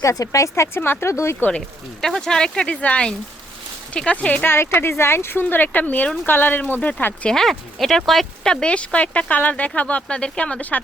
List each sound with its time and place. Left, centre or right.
0.0 s a woman's voice: left
0.8 s speech: left
1.5 s speech: centre
2.0 s speech: centre
2.6 s speech: left
4.4 s speech: left
7.3 s speech: centre
8.4 s speech: left